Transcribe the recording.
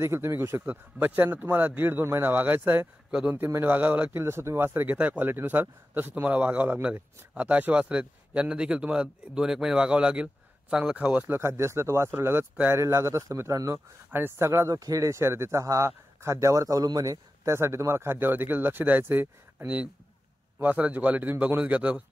देखील तुम्ही घेऊ शकता. बच्चांना तुम्हाला 1.5-2 महिना वागायचा आहे किंवा 2-3 महिने वागावं लागतील. जसं तुम्ही वासरे घेताय क्वालिटीनुसार तसं तुम्हाला वागावं लागणार आहे. आता असे वासरे आहेत, यांना देखील तुम्हाला 2-1 महिने वागावं लागेल. चांगलं खाऊ असलं, खाद्य असलं तर वासरं लगेच तयारीला लागत असतं मित्रांनो. आणि सगळा जो खेळ आहे शर्यतीचा हा खाद्यावरच अवलंबून आहे. त्यासाठी तुम्हाला खाद्यावर देखील लक्ष द्यायचं आहे. आणि वासराची क्वालिटी तुम्ही बघूनच घ्या.